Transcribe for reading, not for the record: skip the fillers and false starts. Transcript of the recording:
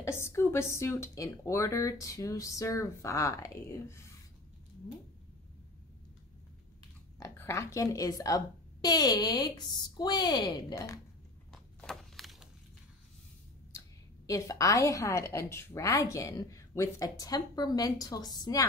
A scuba suit in order to survive. A kraken is a big squid. If I had a dragon with a temperamental snout,